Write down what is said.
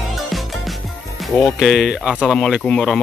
Oke, assalamualaikum.